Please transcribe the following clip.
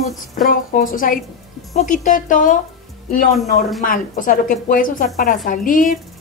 Rojos, o sea, hay un poquito de todo lo normal, o sea, lo que puedes usar para salir.